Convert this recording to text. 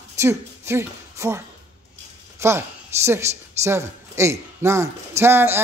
2, 3, 4, 5, 6, 7, 8, 9, 10.